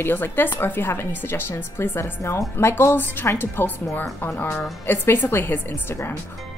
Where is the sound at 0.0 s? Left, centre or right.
Left.